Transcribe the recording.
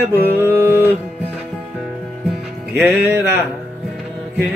Yet I can.